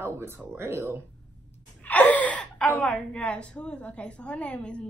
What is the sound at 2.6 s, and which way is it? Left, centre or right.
A woman's voice, centre.